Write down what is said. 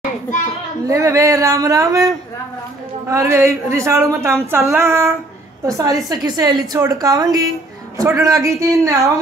ले बेबे, राम राम। और वे रिसालू में तो हम चल रहा हाँ, तो सारी सखी सहेली छोड़ के आवेंगी, छोड़ना की थी।